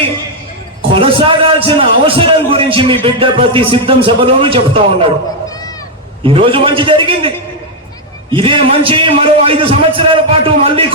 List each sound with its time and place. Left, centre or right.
0.9 s a man's voice: right
6.2 s a man's voice: right